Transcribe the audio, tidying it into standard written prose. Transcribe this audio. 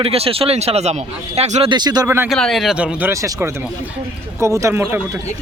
শেষ হলে ইনশাল্লাহ যাবো। এক জোড়া দেশি ধরবেন আঙ্কেল, আর এটা ধরবো, ধরে শেষ করে দেবো। কবুতর মোটামুটি।